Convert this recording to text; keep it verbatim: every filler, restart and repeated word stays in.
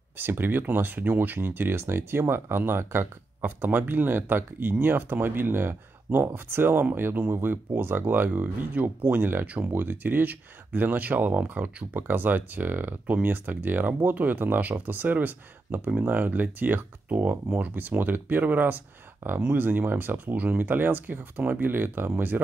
Всем привет! У нас сегодня очень интересная тема. Она как автомобильная, так и не автомобильная. Но в целом, я думаю, вы по заглавию видео поняли, о чем будет идти речь. Для начала вам хочу показать то место, где я работаю. Это наш автосервис. Напоминаю, для тех, кто, может быть, смотрит первый раз, мы занимаемся обслуживанием итальянских автомобилей. Это Maserati.